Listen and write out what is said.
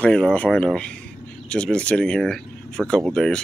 Clean it off, I know. Just been sitting here for a couple days.